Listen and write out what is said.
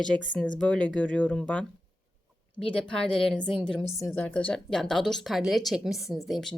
Böyle görüyorum ben. Bir de perdelerinizi indirmişsiniz arkadaşlar. Yani daha doğrusu perdeleri çekmişsiniz diyeyim şimdi.